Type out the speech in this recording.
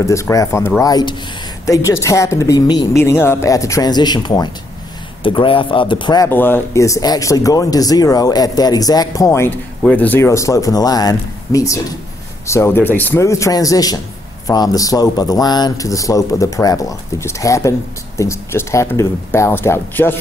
This graph on the right, they just happen to be meeting up at the transition point. The graph of the parabola is actually going to zero at that exact point where the zero slope from the line meets it. So there's a smooth transition from the slope of the line to the slope of the parabola. Things just happen to be balanced out just